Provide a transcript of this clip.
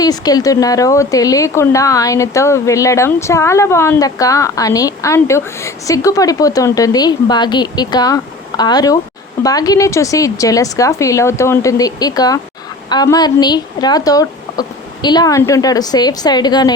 తీసుకెళ్తున్నారో తెలియకుండా ఆయనతో వెళ్ళడం చాలా బాగుందక్క అని అంటూ సిగ్గుపడిపోతూ ఉంటుంది బాగి. ఇక ఆరు బాగీని చూసి జెలస్గా ఫీల్ అవుతూ ఉంటుంది. ఇక అమర్ని రాథోడ్ ఇలా అంటుంటాడు, సేఫ్ సైడ్గా.